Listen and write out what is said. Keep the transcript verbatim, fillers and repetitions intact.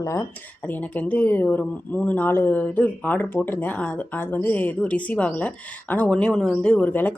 அது எனக்கு வந்து ஒரு மூணு நாலு இது ஆர்டர் போட்டிருந்தேன். அது அது வந்து எதுவும் ரிசீவ் ஆகலை. ஆனால் ஒன்றே ஒன்று வந்து ஒரு விளக்கு.